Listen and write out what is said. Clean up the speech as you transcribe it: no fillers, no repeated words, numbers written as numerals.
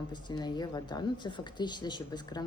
Постійно є вода. Ну, це фактично, що без крану.